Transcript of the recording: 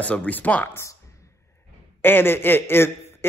As a response. And it